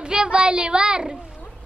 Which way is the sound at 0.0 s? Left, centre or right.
Right.